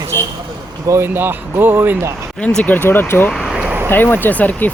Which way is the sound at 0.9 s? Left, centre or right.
Right.